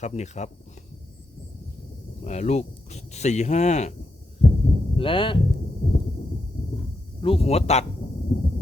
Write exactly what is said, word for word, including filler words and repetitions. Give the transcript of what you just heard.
ครับนี่ครับ อ่าลูกสี่ห้า และ ลูกหัวตัด